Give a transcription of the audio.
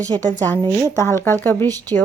সেটা জানোই। তো হালকা হালকা বৃষ্টিও।